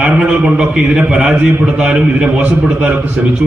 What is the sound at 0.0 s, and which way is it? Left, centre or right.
A man's voice, right.